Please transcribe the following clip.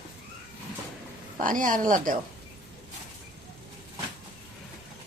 পানি আরলা দাও।